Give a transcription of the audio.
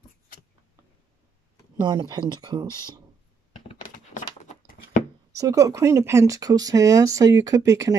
Nine of Pentacles. So we've got Queen of Pentacles here, so you could be connected.